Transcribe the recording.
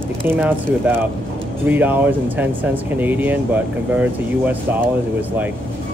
It came out to about $3.10 Canadian, but converted to US dollars, it was like